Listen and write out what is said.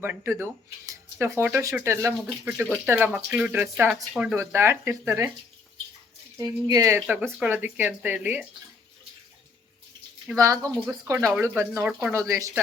ಬಂಟುದು. So photoshoot ಎಲ್ಲ ಮುಗಿಸ್ಬಿಟ್ಟು, ಗೊತ್ತಲ್ಲ, ಮಕ್ಕಳು ಡ್ರೆಸ್ ಹಾಕ್ಸ್ಕೊಂಡು ಒದ್ದಾಡ್ತಿರ್ತಾರೆ ಹೆಂಗೆ ತಗಸ್ಕೊಳ್ಳೋದಿಕ್ಕೆ ಅಂತ ಹೇಳಿ. ಇವಾಗ ಮುಗಿಸ್ಕೊಂಡು ಅವಳು ಬಂದು ನೋಡ್ಕೊಂಡು ಹೋದ್ಲು. ಎಷ್ಟು.